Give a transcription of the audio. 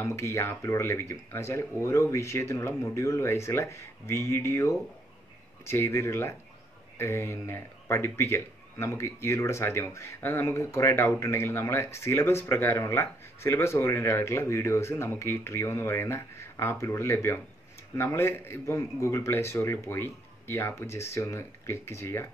നമുക്ക് ഈ ആപ്പിലൂടെ ലഭിക്കും. എന്ന് വെച്ചാൽ ഓരോ വിഷയത്തിനുള്ള മൊഡ്യൂൾ വൈസുള്ള വീഡിയോ ചെയ്തിട്ടുള്ള പിന്നെ പഠിപ്പിക്കൽ നമുക്ക് ഇതിലൂടെ സാധ്യമാകും. അത് നമുക്ക് കുറേ ഡൗട്ട് ഉണ്ടെങ്കിൽ നമ്മളെ സിലബസ് പ്രകാരമുള്ള സിലബസ് ഓറിയൻറ്റഡ് ആയിട്ടുള്ള വീഡിയോസ് നമുക്ക് ഈ ട്രിയോ എന്ന് പറയുന്ന ആപ്പിലൂടെ ലഭ്യമാകും. നമ്മൾ ഇപ്പം ഗൂഗിൾ പ്ലേ സ്റ്റോറിൽ പോയി ഈ ആപ്പ് ജസ്റ്റ് ഒന്ന് ക്ലിക്ക് ചെയ്യുക.